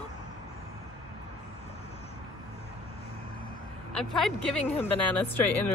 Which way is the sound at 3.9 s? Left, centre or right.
Centre.